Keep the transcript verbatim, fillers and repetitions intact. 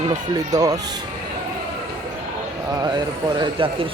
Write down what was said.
কর্ণফুলী দশ, এরপরে জাকির।